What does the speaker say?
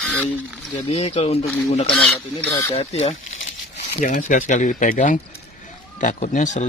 Jadi kalau untuk menggunakan alat ini berhati-hati ya, jangan sekali-sekali dipegang, takutnya.